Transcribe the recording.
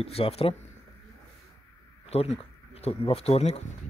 Завтра. Вторник. Во вторник.